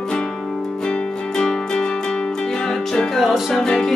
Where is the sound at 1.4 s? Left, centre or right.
Centre.